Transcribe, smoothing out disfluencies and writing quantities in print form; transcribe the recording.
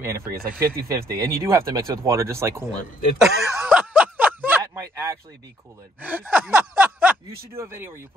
Antifreeze, like 50-50. And you do have to mix it with water just like coolant. That might actually be coolant. You should do a video where you put